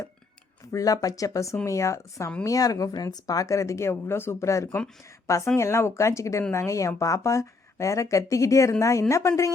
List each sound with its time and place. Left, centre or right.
0.7 s speech: left
2.4 s speech: left